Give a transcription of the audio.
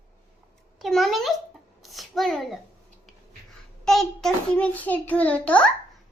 ते मम्मीने बनवलं. ते तशी मिक्सर ठेवलं होतं.